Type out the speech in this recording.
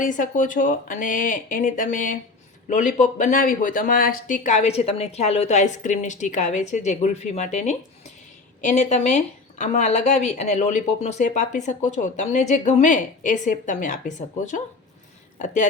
શકો છો અને એની તમે લોલીપોપ બનાવી હોય તો આમાં સ્ટીક આવે છે, તમને ખ્યાલ હોય તો આઈસ્ક્રીમની સ્ટીક આવે છે જે ગુલ્ફી માટેની, એને તમે આમાં લગાવી અને લોલીપોપનો શેપ આપી શકો છો. તમને જે ગમે એ શેપ તમે આપી શકો છો. અત્યારે.